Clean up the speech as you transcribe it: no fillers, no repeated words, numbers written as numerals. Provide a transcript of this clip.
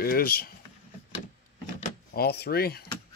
Is all three.